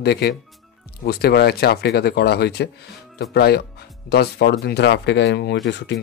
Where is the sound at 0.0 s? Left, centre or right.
Left.